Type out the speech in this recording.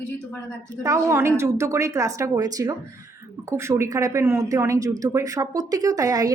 তাও ও অনেক যুদ্ধ করে ক্লাসটা করেছিল, খুব শরীর খারাপের মধ্যে অনেক যুদ্ধ করে, সব প্রত্যেকেও তাই।